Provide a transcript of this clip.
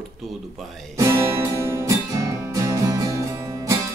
Tudo, Pai.